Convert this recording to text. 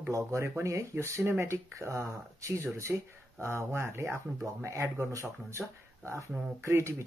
Vlog गरे पनि है, यो सिनेमेटिक चिजहरू चाहिँ उहाँहरूले आफ्नो भ्लगमा एड गर्नु सक्नुहुन्छ, आफ्नो क्रिएटिभिटी।